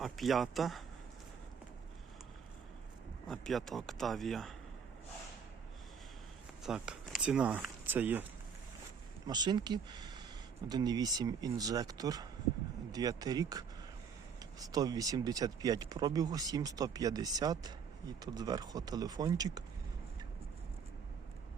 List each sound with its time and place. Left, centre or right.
0.0 s a man's voice: centre
3.2 s a man's voice: centre
6.6 s speech: centre
9.2 s speech: centre